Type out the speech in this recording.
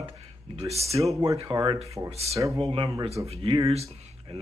They still work hard for several numbers of years. And